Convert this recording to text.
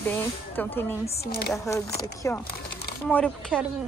Então tem lencinho da Huggies aqui, ó. Amor, eu quero